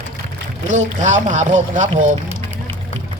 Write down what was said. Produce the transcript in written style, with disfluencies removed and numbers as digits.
ลูกเท้ามหาพรหมครับผม